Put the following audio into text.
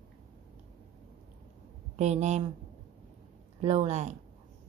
Rename, lưu lại.